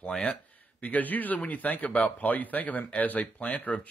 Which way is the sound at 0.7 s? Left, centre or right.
Left.